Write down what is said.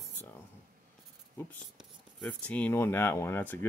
So, oops, 15 on that one. That's a good.